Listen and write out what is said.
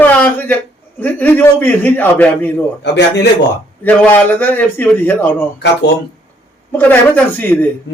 ว่าคือจะคือจะว่าวิ่งคือจะเอาแบบนี้โลด เอาแบบนี้เลยบ่ อย่างว่าแล้วแต่ FC มันสิเฮ็ดเอาเนาะ ครับผม มันก็ได้มาจังซี่เด้